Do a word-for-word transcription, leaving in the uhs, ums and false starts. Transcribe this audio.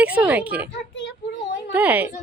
দেখছো নাকি? তাই?